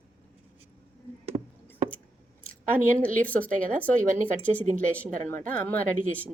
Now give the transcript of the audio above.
Onion leaves వస్తాయి కదా, so ఇవన్నీ కట్ చేసి దీంట్లో వేసింటారనమాట. అమ్మ రెడీ చేసింది.